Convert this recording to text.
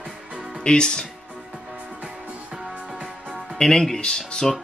is in English. So